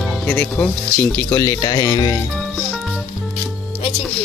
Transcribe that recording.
ये देखो चिंकी को लेटा है हुए।